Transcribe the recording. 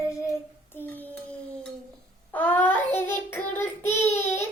Kırık değil. Aa evet, kırık değil.